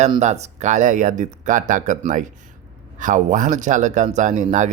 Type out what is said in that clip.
पहिल्यांदाच काळ्या यादीत का टाकत नाही, हा वाहन चालकांचा आणि नागरिक.